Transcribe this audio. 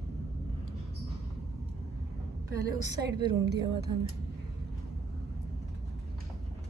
पहले उस साइड पे रूम दिया हुआ था हमें।